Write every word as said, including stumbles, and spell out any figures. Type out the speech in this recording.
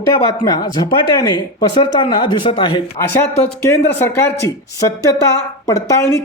खोट्या बातम्या झपाट्याने पसरताना दिसत आहेत. अशातच केंद्र सरकारची सत्यता पडताळणी.